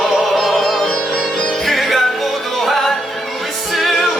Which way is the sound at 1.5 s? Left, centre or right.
Centre.